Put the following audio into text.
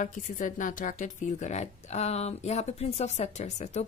किसी से इतना अट्रैक्टेड फील कर रहा है। यहाँ पे Prince of sceptres है, तो।